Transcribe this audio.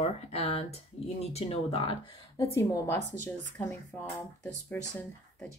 And you need to know that. Let's see more messages coming from this person that